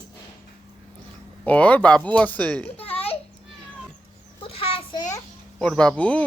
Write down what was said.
ওর বাবু আছে। কোথায়? কোথায় আছে? ওর বাবু।